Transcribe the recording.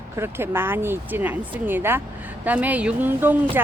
그렇게 많이 있지는 않습니다. 그 다음에 융동자.